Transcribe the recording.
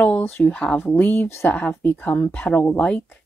You have leaves that have become petal-like.